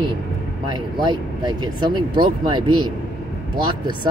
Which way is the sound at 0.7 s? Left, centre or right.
Centre.